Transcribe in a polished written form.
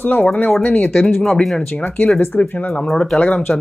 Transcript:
உடனே உடனே நீங்கள் தெரிஞ்சுக்கணும் அப்படின்னு நினச்சிங்கன்னா கீழே டிஸ்கிரிப்ஷனில் நம்மளோட டெலிகிராம் சேனல்.